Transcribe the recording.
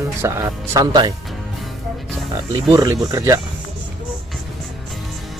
Saat santai, saat libur kerja.